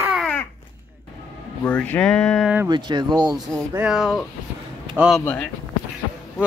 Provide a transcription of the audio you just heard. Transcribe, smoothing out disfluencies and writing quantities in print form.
Version, which is all sold out. Oh, but.